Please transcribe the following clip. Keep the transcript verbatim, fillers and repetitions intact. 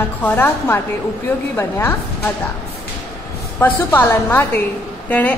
ખોરાક માટે ઉપયોગી બન્યા હતા. પશુપાલન માટે તેણે.